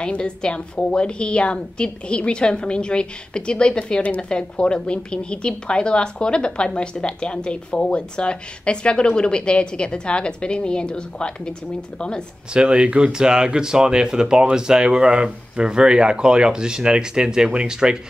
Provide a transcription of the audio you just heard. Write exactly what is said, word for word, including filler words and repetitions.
Chambers down forward. He um, did he returned from injury, but did leave the field in the third quarter limping. He did play the last quarter, but played most of that down deep forward. So they struggled a little bit there to get the targets, but in the end it was a quite convincing win to the Bombers. Certainly a good uh, good sign there for the Bombers. They were a, a very uh, quality opposition that extends their winning streak.